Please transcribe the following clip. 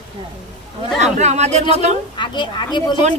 আমরা আমাদের মতন আগে আগে। ফোন।